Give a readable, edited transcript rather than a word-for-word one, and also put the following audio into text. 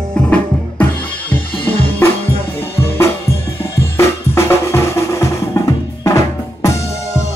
(no speech)